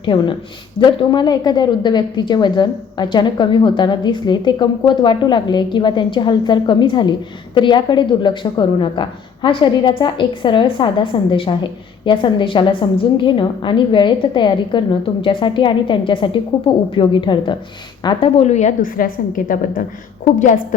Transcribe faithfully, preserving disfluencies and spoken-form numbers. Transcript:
ठेवणं. जर तुम्हाला एखाद्या वृद्ध व्यक्तीचे वजन अचानक कमी होताना दिसले, ते कमकुवत वाटू लागले किंवा त्यांची हालचाल कमी झाली, तर याकडे दुर्लक्ष करू नका. हा शरीराचा एक सरळ साधा संदेश आहे. या संदेशाला समजून घेणं आणि वेळेत तयारी करणं तुमच्यासाठी आणि त्यांच्यासाठी खूप उपयोगी ठरतं. आता बोलूया दुसऱ्या संकेताबद्दल. खूप जास्त.